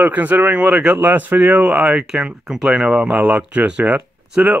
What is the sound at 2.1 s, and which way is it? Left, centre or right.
Speech, centre.